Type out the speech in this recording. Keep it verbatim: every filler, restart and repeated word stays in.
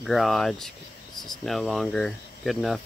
garage. It's just no longer good enough.